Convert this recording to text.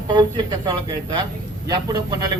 पाऊस कसा ओळखायचा यापुढे कोणाला?